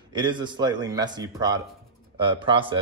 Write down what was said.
It is a slightly messy process.